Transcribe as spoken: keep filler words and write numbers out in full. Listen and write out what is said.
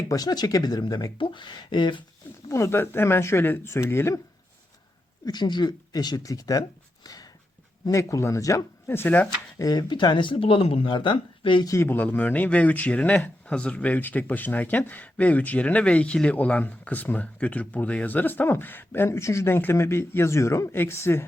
Başına çekebilirim demek bu. E, bunu da hemen şöyle söyleyelim. Üçüncü eşitlikten ne kullanacağım? Mesela e, bir tanesini bulalım bunlardan. V ikiyi bulalım örneğin. V üç yerine, hazır V üç tek başınayken V üç yerine V ikili olan kısmı götürüp burada yazarız. Tamam. Ben üçüncü denklemi bir yazıyorum. Eksi.